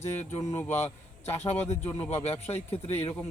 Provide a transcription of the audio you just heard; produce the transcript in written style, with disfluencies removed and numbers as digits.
জন্য বা চাষাবাদের জন্য বা ব্যবসায়িক ক্ষেত্রে এরকম।